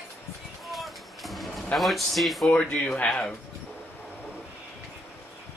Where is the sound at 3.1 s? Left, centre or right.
Centre.